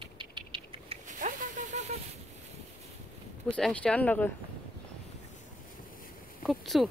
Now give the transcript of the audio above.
Wo ist eigentlich der andere? Guckt zu.